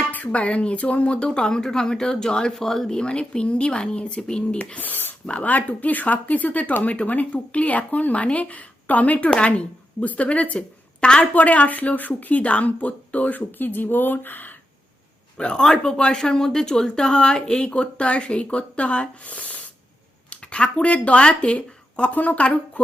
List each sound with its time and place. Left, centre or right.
0.3 s speech: left; by 2.9 s centre
2.9 s speech: left
4.8 s a sound: left
5.4 s speech: left
15.5 s speech: centre
17.7 s speech: left
22.1 s speech: left